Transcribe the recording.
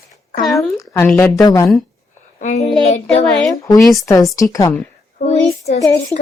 Come. And let the one And let the one who is thirsty come. Who is thirsty.